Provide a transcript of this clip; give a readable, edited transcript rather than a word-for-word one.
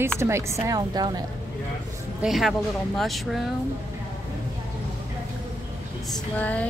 Needs to make sound, don't it? Yeah. They have a little mushroom sleigh.